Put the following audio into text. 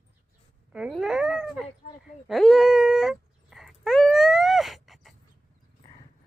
એટલે.